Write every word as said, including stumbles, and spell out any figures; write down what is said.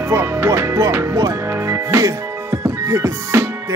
Fuck what, fuck what? Yeah, niggas.